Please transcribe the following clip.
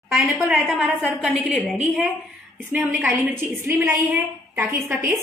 Pineapple रायता हमारा सर्व करने के लिए रेडी है। इसमें हमने काली मिर्ची इसलिए मिलाई है ताकि इसका टेस्ट।